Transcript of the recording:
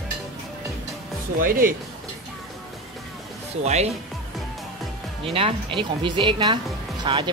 สวยดิ สวย นี่นะอันนี้ของ PCX นะ ขาจะ